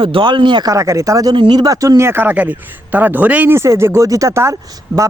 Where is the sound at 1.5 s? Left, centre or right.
Right.